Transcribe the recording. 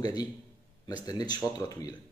دي ما استنتش فترة طويلة.